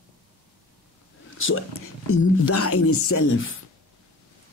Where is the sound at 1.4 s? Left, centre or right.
Left.